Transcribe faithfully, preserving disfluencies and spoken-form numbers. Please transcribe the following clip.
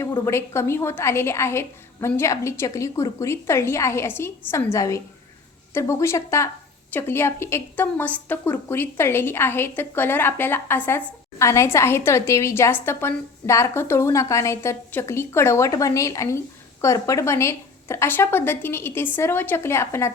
बुडबुडे कमी होत आलेले आहेत, म्हणजे आपली चकली कुरकुरीत तळली आहे अशी समजावे. तर बघू शकता, चकली आपली एकदम मस्त कुरकुरीत तळलेली आहे. तर कलर आपल्याला असाच आणायचा आहे तळतेवेळी, जास्त पण डार्क तळू नका, नाही तर चकली कडवट बनेल आणि करपट बनेल. तर अशा पद्धतीने इथे सर्व चकल्या आपण.